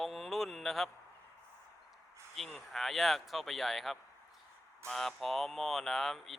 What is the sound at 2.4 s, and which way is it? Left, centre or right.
Speech, centre.